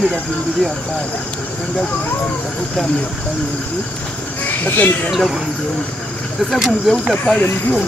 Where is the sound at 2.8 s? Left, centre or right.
Centre.